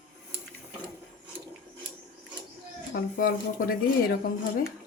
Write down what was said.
অল্প অল্প করে দিয়ে এরকমভাবে।